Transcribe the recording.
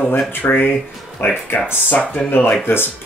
Lint tray like got sucked into like this